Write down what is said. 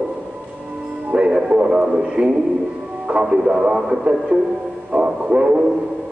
They had bought our machines, copied our architecture, our clothes,